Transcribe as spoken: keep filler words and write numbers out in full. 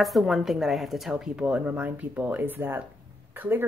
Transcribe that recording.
That's the one thing that I have to tell people and remind people is that calligraphy.